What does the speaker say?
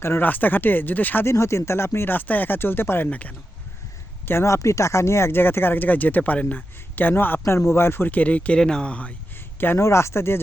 কারণ রাস্তাঘাটে যদি স্বাধীন হতেন তাহলে আপনি রাস্তায় একা চলতে পারেন না কেন? কেন আপনি টাকা নিয়ে এক জায়গা থেকে আরেক জায়গায় যেতে পারেন না? কেন আপনার মোবাইল ফোন কেড়ে কেড়ে নেওয়া হয়? কেন রাস্তা দিয়ে?